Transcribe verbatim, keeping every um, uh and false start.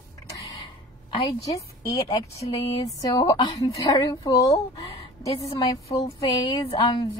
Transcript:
I just ate actually, so I'm very full. This is my full face. I'm